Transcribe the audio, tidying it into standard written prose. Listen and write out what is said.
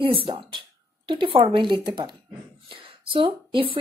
Is not, দুটি ফর্মেই লিখতে পারি। So if